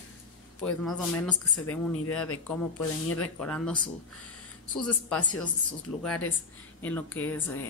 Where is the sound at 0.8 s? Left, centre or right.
Centre.